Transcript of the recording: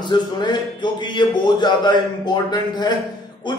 से सुने क्योंकि ये बहुत ज्यादा इंपॉर्टेंट है। कुछ